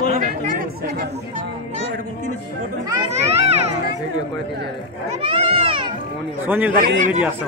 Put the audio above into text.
Video করে দিয়েছে। সঞ্জীব দার কিন্তু ভিডিও আসছে।